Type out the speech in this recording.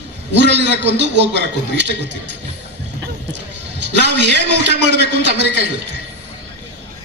ಊರಲ್ಲಿರಕ್ಕೊಂದು, ಹೋಗ್ ಬರಕ್ಕೊಂದು, ಇಷ್ಟೇ ಗೊತ್ತಿತ್ತು. ನಾವು ಏನು ಊಟ ಮಾಡಬೇಕು ಅಂತ ಅಮೆರಿಕ ಹೇಳುತ್ತೆ.